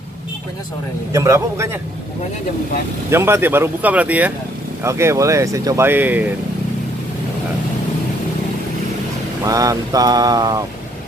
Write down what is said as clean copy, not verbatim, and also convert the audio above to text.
Bukanya sore. Jam berapa bukanya? Bukanya jam 4. Jam 4 ya, baru buka berarti ya? Oke, boleh saya cobain. Mantap.